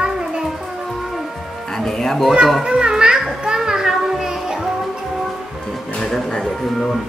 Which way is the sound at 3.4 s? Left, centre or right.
Centre.